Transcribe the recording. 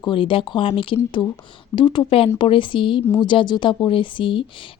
করি। দেখো আমি কিন্তু দুটো প্যান্ট পরেছি, মোজা জুতা পরেছি।